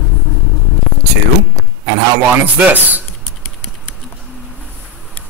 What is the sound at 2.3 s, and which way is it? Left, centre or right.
Speech, right.